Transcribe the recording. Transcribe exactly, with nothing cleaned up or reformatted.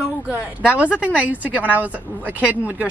So good. That was the thing that I used to get when I was a kid and would go